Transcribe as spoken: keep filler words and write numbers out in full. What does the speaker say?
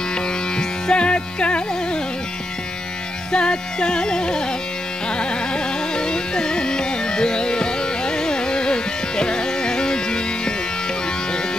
सकल सकल।